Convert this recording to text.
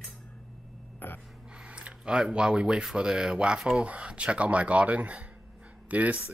Alright, while we wait for the waffle, check out my garden. This